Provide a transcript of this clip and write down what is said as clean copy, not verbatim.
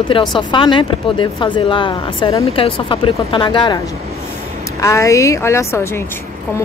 Tirar o sofá, né, pra poder fazer lá a cerâmica, e o sofá por enquanto tá na garagem. Aí, olha só, gente, como